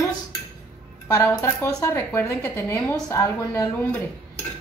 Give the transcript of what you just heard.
Para otra cosa, recuerden que tenemos algo en la lumbre.